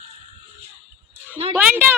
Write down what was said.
ನೋಡಿ.